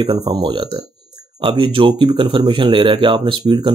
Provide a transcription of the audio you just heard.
Confirm हो जाता है। अब ये जॉग की भी कंफर्मेशन ले रहा है कि आपने स्पीड।